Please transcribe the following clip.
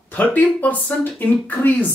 13% increase.